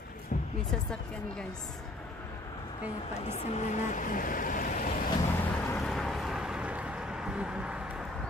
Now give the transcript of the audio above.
May sasakyan, guys. Kaya paalisin na natin. Ayan.